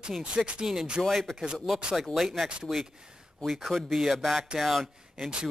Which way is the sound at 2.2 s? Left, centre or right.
Centre.